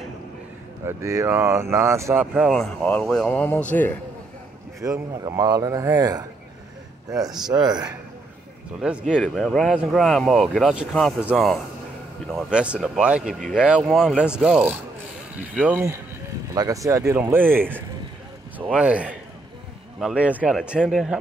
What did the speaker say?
I did non-stop pedaling all the way. I'm almost here. You feel me? Like a mile and a half. Yes, sir. So let's get it, man. Rise and grind mode. Get out your comfort zone. You know, invest in a bike. If you have one, let's go. You feel me? Like I said, I did them legs. So, hey, my legs kind of tender.